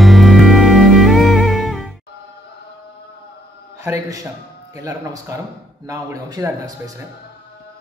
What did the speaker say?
ஹரே கிருஷ்ணா. எல்லாருக்கும் நமஸ்காரம். நான் உங்களுடைய வம்சிதாரி தாஸ் பேசுகிறேன்.